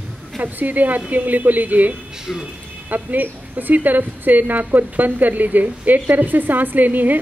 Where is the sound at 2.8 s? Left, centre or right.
Right.